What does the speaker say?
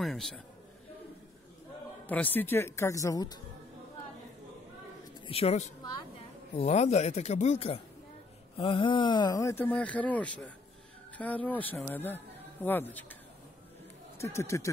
Простите, как зовут? Лада. Еще раз? Лада. Лада? Это кобылка? Да. Ага, это моя хорошая. Хорошая моя, да? Ладочка. Ты.